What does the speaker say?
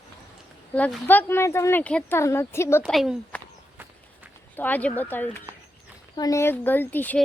લગભગ મેં તમને ખેતર નથી બતાવ્યું, તો આજે બતાવ્યું. અને એક ગલતી છે.